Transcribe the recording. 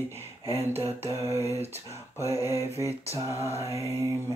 in the dirt, but every time.